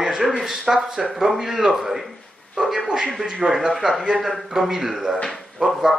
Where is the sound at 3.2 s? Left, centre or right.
Centre.